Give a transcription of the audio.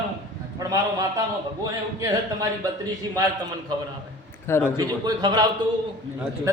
પણ મારો માતાનો ભગવાન એવું કહે છે, તમારી બત્રીસી માર તમને ખબર આવે. ખરું. બીજું કોઈ ખબરાવતું. સાચું.